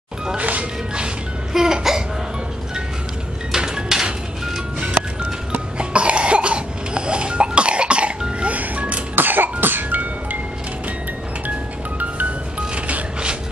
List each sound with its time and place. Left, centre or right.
0.4 s music: right
1.5 s laughter: centre
3.5 s dishes: centre
5.8 s cough: right
8.4 s music: right
9.1 s music: right
12.0 s music: right